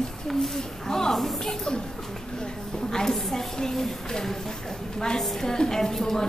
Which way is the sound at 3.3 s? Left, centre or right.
Centre.